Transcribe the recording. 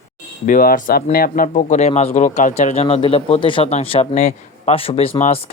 Viewers, আপনি আপনার পুকুরে মাছগুলো কালচারের জন্য দিলে প্রতি শতাংশে আপনি 500 পিস মাছ।